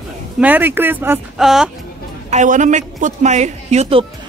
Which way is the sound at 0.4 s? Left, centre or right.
Centre.